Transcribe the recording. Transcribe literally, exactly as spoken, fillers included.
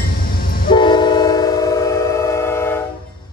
(no speech)